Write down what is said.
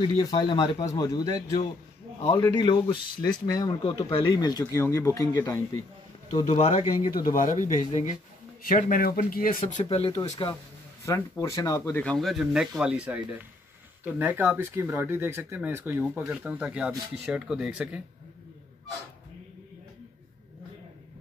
PDF file हमारे पास मौजूद है। जो ऑलरेडी लोग उस लिस्ट में हैं उनको तो पहले ही मिल चुकी होंगी बुकिंग के टाइम पे, तो दोबारा कहेंगे तो दोबारा भी भेज देंगे। शर्ट मैंने ओपन की है। सबसे पहले तो इसका फ्रंट पोर्शन आपको दिखाऊंगा जो नेक वाली साइड है। तो नेक आप इसकी एम्ब्रॉयडरी देख सकते हैं। मैं इसको यूँ पकड़ता हूँ ताकि आप इसकी शर्ट को देख सकें।